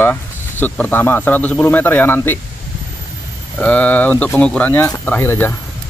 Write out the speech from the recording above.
Shoot pertama 110 meter ya nanti. Untuk pengukurannya terakhir aja.